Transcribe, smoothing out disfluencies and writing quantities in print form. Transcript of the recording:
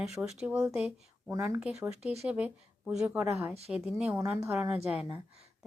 ষষ্ঠী বলতে উনানকে ষষ্ঠী হিসেবে পুজো করা হয়, সেদিনে উনান ধরানো যায় না।